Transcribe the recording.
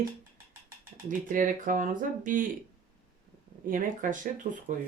Litrelik kavanoza bir yemek kaşığı tuz koyuyorum.